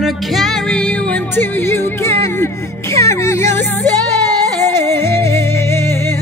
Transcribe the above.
Carry you until you can carry yourself.